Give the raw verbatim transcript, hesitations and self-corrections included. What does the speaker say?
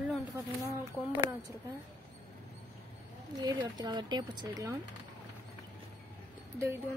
உள்ள வந்துட்டு பார்த்தீங்கன்னா கொம்பெல்லாம் வச்சுருக்கேன். ஏறி வரத்துக்காக டேப் வச்சுருக்கலாம். இது இது.